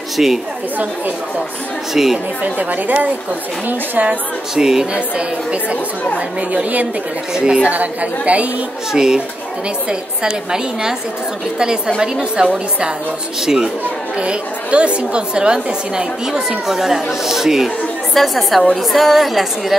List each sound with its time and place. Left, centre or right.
0.2 s a woman's voice: centre
2.0 s a woman's voice: centre
2.4 s a woman's voice: right
4.6 s a woman's voice: centre
4.9 s a woman's voice: right
7.3 s a woman's voice: right
7.7 s a woman's voice: right
8.9 s a woman's voice: centre
14.1 s a woman's voice: right; by 17.6 s centre
18.1 s a woman's voice: centre